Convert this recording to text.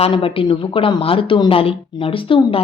బట్టి నువ్వు కూడా మారుతూ ఉండాలి, నడుస్తూ ఉండాలి.